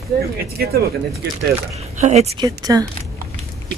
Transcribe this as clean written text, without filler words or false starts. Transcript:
Yok, etikete bakın, etikette yazar. Ha, etikette.